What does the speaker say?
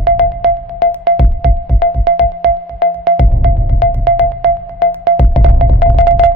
(no speech)